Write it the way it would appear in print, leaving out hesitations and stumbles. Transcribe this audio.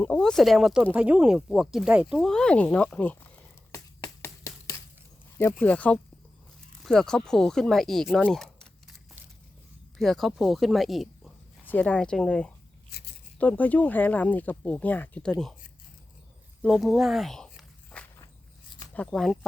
โอ้แสดงว่าต้นพะยุงนี่ปวกกินได้ตัวนี่เนาะนี่ เดี๋ยวเผื่อเขาโผล่ขึ้นมาอีกเนาะนี่ เผื่อเขาโผล่ขึ้นมาอีก เสียดายจังเลย ต้นพะยุงไหหลำนี่ก็ปลูกยากอยู่ตัวนี้ ล้มง่าย ผักหวาน